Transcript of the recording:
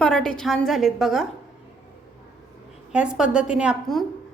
पराठे छान झालेत बघा. ह्याच पद्धतीने आपण.